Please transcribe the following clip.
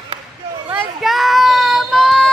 Let's go, Mark!